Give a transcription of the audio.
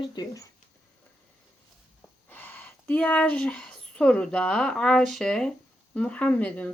Diyor. Diğer soruda Ayşe Muhammedun.